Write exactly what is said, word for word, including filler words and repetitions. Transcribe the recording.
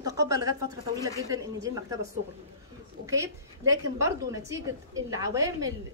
تقبل لغاية فترة طويلة جدا ان دي المكتبة الصغرى، okay، لكن برضو نتيجة العوامل.